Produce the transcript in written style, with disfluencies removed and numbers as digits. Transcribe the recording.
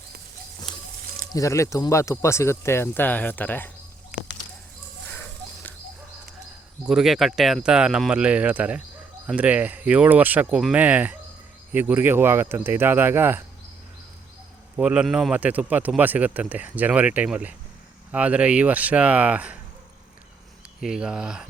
ಇದರಲ್ಲಿ ತುಂಬ ತುಪ್ಪ ಸಿಗುತ್ತೆ ಅಂತ ಹೇಳ್ತಾರೆ. ಗುರುಗೆ ಕಟ್ಟೆ ಅಂತ ನಮ್ಮಲ್ಲಿ ಹೇಳ್ತಾರೆ. ಅಂದರೆ 7 ವರ್ಷಕ್ಕೊಮ್ಮೆ ಈ ಗುರಿಗೆ ಹೂವು ಆಗುತ್ತಂತೆ. ಇದಾದಾಗ ಪೋಲನ್ನು ಮತ್ತು ತುಪ್ಪ ತುಂಬ ಸಿಗುತ್ತಂತೆ ಜನವರಿ ಟೈಮಲ್ಲಿ. ಆದರೆ ಈ ವರ್ಷ ಈಗ.